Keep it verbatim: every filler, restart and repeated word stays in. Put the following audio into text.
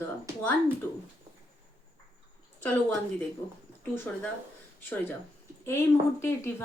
One two, চলো one দিয়ে দেখবো, টু সরে দাও, সরে যাও। এই মুহূর্তে।